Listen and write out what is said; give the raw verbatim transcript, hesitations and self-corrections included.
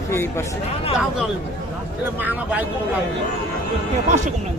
এই পাশে। পাঁচশো কম।